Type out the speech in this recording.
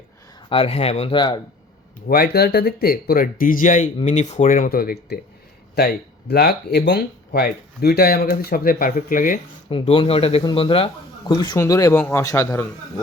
আর হ্যাঁ বন্ধুরা, হোয়াইট কালারটা দেখতে পুরো DJI mini 4-এর মতো দেখতে, তাই ব্ল্যাক এবং হোয়াইট দুইটাই আমার কাছে সবথেকে পারফেক্ট লাগে। এবং ড্রোন ক্যামেরাটা দেখুন বন্ধুরা, খুবই সুন্দর এবং অসাধারণ।